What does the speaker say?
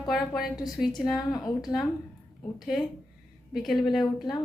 করার পরে একটু শুয়েছিলাম, উঠলাম, উঠে বিকেলবেলায় উঠলাম।